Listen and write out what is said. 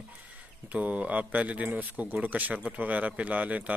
तो आप पहले दिन उसको गुड़ का शरबत वगैरह पिला लें।